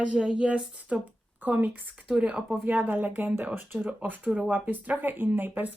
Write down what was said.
Jest to komiks, który opowiada legendę o Szczurołapie z trochę innej perspektywy.